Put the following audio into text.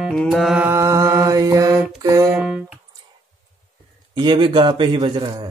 नायक, ये भी गा पे ही बज रहा है।